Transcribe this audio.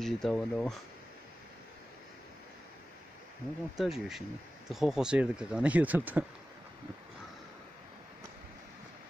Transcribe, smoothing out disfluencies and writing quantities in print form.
Jî tawano. Muhtaç yok şimdi. Tu xo xo seyr dike qane YouTube'da.